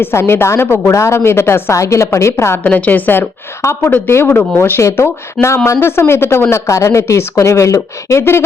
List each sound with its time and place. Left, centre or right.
0.0 s a woman's voice: left
1.7 s speech: left
2.6 s a woman's voice: left
3.6 s a woman's voice: left
4.8 s a woman's voice: left